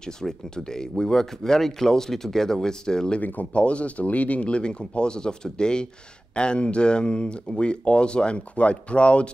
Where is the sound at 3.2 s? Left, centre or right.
Left.